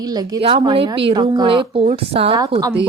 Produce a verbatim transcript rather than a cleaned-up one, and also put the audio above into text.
लगेच यामुळे पेरूमुळे पोट साफ होते.